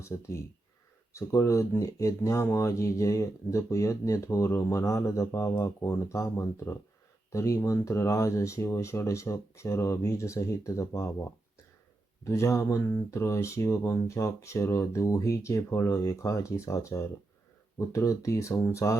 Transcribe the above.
सती. सकळ यज्ञामाजी जपयज्ञ थोर, मनाल जपावा कोणता मंत्र. तरी मंत्र राज शिव षडक्षर बीजसहित जपावा. दुजा मंत्र शिव पंचाक्षर, दोहीचे फळ एकाची साचार. उतरती संसार.